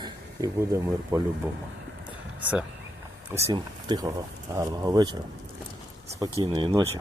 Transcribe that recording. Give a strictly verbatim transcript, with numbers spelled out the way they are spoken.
І буде мир по-любому. Все. Усім тихого, гарного вечора, спокійної ночі.